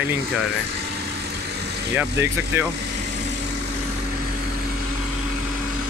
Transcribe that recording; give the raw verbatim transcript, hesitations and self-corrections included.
कर रहे हैं, ये आप देख सकते हो।